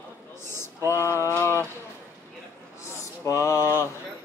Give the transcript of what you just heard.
Spa. Spa.